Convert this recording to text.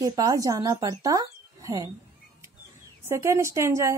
के पास जाना पड़ता है। Second stanza.